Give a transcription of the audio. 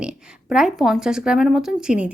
প্রায় 50 গ্রামের মতন চিনি।